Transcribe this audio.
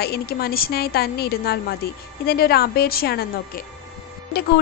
എനിക്ക് മനുഷ്യനായി തന്നെ ഇരുന്നാൽ മതി, ഇതെന്റെ ഒരു അപേക്ഷയാണെന്നൊക്കെ. എന്റെ കൂടെ.